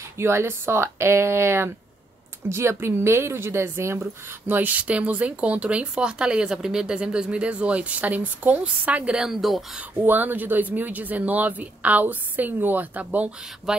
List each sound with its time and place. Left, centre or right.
0.2 s speech: right; by 9.6 s centre
9.8 s speech: right
13.7 s speech: centre